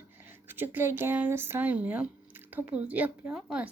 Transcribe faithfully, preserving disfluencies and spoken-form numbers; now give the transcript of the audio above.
Küçükleri genelde saymıyor. Topuz yapıyor. Orası.